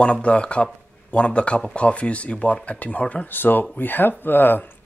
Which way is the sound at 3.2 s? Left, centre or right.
Left.